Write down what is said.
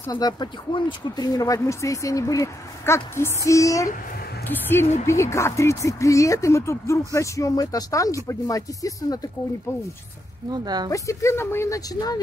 Надо потихонечку тренировать мышцы. Если они были как кисель, кисельные берега 30 лет, и мы тут вдруг начнем это штанги поднимать, естественно, такого не получится. Ну да. Постепенно мы и начинали.